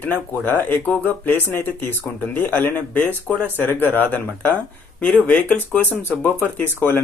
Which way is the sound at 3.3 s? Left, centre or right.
Centre.